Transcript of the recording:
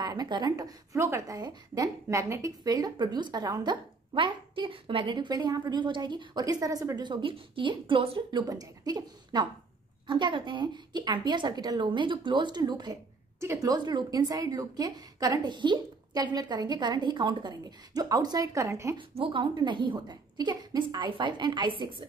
Wire में current flow करता है then magnetic field produce around the wire, ठीक है। तो मैग्नेटिक फील्ड यहाँ प्रोड्यूस हो जाएगी और इस तरह से प्रोड्यूस होगी कि ये क्लोज्ड लूप बन जाएगा, ठीक है। नाउ हम क्या करते हैं कि ampere circuital law में जो क्लोज्ड लूप है, ठीक है, closed loop inside loop के करंट ही कैलकुलेट करेंगे, करंट ही काउंट करेंगे, जो आउटसाइड करंट है वो काउंट नहीं होता है, ठीक है। Means I5 and I6।